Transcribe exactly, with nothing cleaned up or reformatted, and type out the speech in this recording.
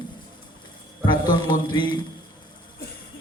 প্রাক্তন মন্ত্রী।